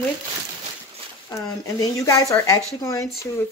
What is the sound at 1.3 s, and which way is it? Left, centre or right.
Speech, centre.